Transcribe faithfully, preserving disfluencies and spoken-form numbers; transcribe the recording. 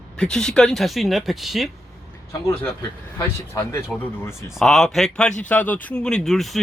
백칠십까지는 잘 수 있나요? 백칠십? 참고로 제가 백팔십사인데 저도 누울 수 있어요. 아, 백팔십사 도 충분히 누울 수.